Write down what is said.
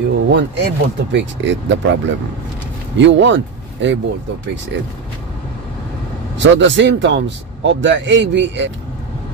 You won't able to fix it, the problem. You won't able to fix it. So the symptoms of the ABS.